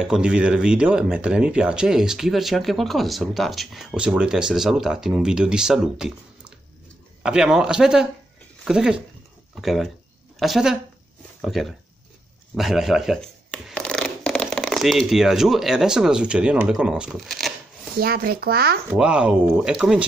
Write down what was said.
Condividere il video, mettere mi piace e scriverci anche qualcosa, salutarci, o se volete essere salutati in un video di saluti. Apriamo? Aspetta! Cos'è che... Ok, vai. Aspetta! Ok, vai. Vai, vai, vai, vai. Si tira giù e adesso cosa succede? Io non le conosco. Si apre qua. Wow! E comincia.